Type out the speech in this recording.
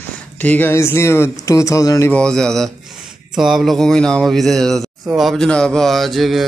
ठीक है, इसलिए 2000 ही बहुत ज़्यादा है। तो आप लोगों को इनाम अभी दे जाता। तो आप जनाब आज।